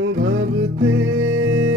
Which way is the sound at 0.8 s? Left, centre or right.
Right.